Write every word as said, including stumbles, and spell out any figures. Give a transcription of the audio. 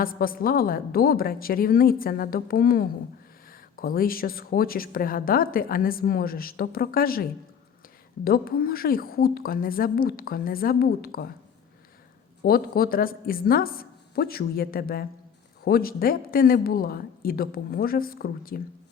Нас послала добра чарівниця на допомогу. Коли що схочеш пригадати, а не зможеш, то прокажи. Допоможи хутко, незабудко, незабудко. От котра із нас почує тебе, хоч де б ти не була, і допоможе в скруті.